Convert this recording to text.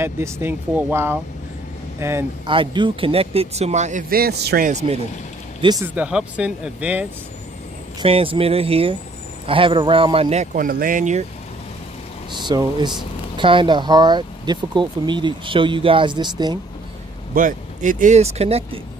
Had this thing for a while, and I do connect it to my advanced transmitter. This is the Hubsan Advanced transmitter here. I have it around my neck on the lanyard, so it's kind of hard, difficult for me to show you guys this thing, but it is connected.